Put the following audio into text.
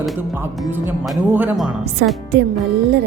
സ്ഥലത്തും ആ വ്യൂസ് മനോഹരമാണ്. സത്യം, നല്ല.